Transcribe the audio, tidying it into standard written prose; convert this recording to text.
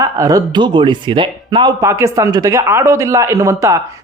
ರದ್ದುಗೊಳಿಸಿದೆ. ನಾವು ಪಾಕಿಸ್ತಾನ ಜೊತೆಗೆ ಆಡೋದಿಲ್ಲ ಎನ್ನುವಂತ.